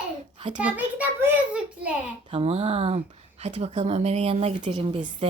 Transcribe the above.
Hadi bak. Tabii ki de bu yüzükle. Tamam. Hadi bakalım Ömer'in yanına gidelim biz de.